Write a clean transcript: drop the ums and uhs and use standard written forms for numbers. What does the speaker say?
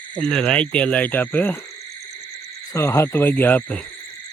એટલે રાતે લાઇટ આપે, 6-7 વાગે આપે.